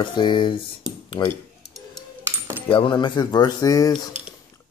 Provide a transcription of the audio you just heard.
Versus, wait, Diablo Nemesis versus.